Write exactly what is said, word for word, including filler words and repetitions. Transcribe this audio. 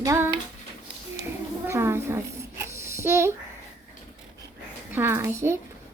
다섯 시 사십.